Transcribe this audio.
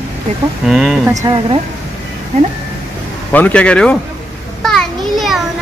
देखो कितना अच्छा लग रहा है, है ना? भानु क्या कह रहे हो? पानी ले आओ।